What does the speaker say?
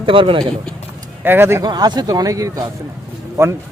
পারবে না কেন? একাধিক এখন আছে তো, অনেকেরই তো আছে না।